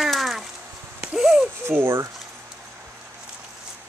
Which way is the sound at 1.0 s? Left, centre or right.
Centre.